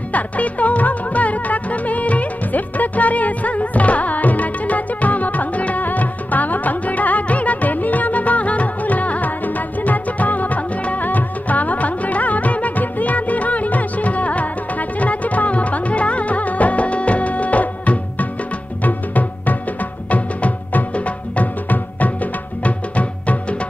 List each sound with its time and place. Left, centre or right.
0.1 s music: left